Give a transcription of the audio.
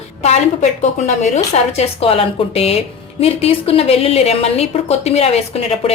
తాలింపు పెట్టుకోకుండా మీరు సర్వ్ చేసుకోవాలనుకుంటే మీరు తీసుకున్న వెల్లుల్లి రెమ్మల్ని ఇప్పుడు కొత్తిమీర వేసుకునేటప్పుడు.